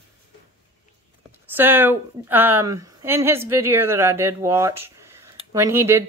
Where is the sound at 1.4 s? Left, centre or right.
Centre.